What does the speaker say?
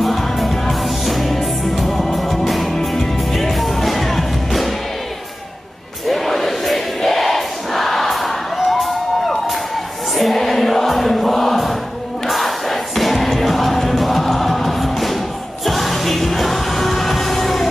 Наших снов.